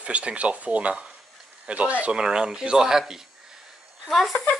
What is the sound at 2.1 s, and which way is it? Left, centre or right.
Speech, right.